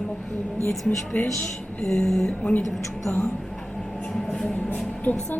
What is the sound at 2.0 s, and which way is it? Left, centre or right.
Speech, centre.